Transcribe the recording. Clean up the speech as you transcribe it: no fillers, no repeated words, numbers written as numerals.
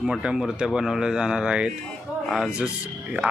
मोठ्या मूर्त्या बनवल्या जाणार आहेत आजच.